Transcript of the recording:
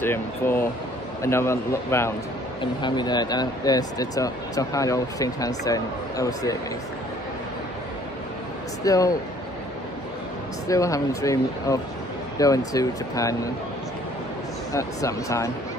For another look round, and behind me there's the Tokaido Shinkansen O series. Still having dream of going to Japan at some time.